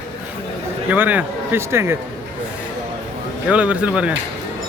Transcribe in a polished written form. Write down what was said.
இங்கே பாருங்க, fish tank எவ்வளோ பெருசுன்னு பாருங்கள்.